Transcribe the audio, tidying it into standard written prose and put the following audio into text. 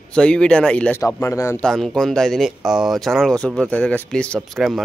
So ಈ ವಿಡಿಯೋನ ಇಲ್ಲೇ ಸ್ಟಾಪ್ ಮಾಡೋಣ ಅಂತ ಅನ್ಕೊತಾ ಇದ್ದೀನಿ. ಚಾನಲ್ ಹೊಸಬರು ಬರ್ತಾ ಇದ್ದರೆ ಪ್ಲೀಸ್ ಸಬ್ಸ್ಕ್ರೈಬ್ ಮಾಡಿ.